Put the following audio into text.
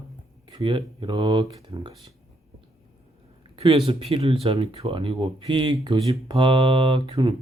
Q에 이렇게 되는 거지. Q에서 P를 자면 Q 아니고 P 교집합 Q는.